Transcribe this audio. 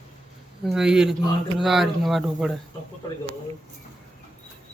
એ રીતનું, આ રીતનું વાટવું પડે.